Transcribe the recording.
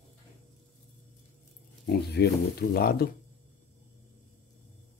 Vamos ver o outro lado.